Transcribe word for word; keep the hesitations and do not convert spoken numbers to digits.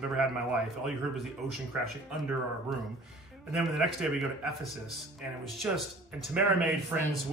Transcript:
I've ever had in my life. All you heard was the ocean crashing under our room. And then the next day we go to Ephesus, and it was just, and Tamara made friends.